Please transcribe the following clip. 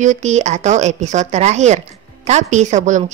Beauty atau episode terakhir. Tapi sebelum